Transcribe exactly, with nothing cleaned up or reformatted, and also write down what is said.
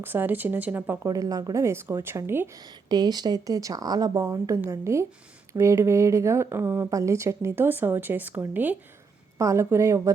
ఒకసారి చిన్న చిన్న పకోడీలా కూడా వేసుకోవచ్చండి. టేస్ట్ అయితే చాలా బాగుంటుందండి. వేడి వేడిగా పల్లీ చట్నీతో సర్వ్ చేసుకోండి. పాలకూర ఎవరు.